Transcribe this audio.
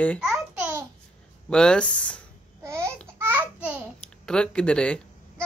बस. ट्रक किधर है?